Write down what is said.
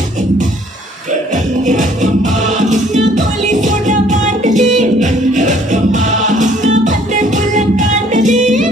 (no speech)